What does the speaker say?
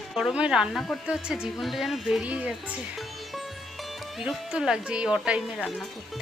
গরমে রান্না করতে হচ্ছে, জীবনটা যেন বেরিয়ে যাচ্ছে, বিরক্ত লাগছে এই অটাইমে রান্না করতে।